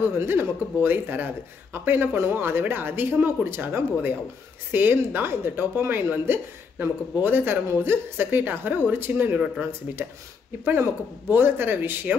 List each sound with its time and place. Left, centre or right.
0.2 s a woman's voice: right